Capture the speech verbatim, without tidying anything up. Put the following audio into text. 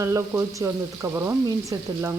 நல்லா கொதிச்சு வந்ததுக்கப்புறமா மீன் சேர்த்துடலாங்க.